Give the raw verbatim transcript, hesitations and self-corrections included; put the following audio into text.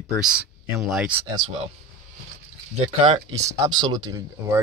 And lights as well. The car is absolutely gorgeous.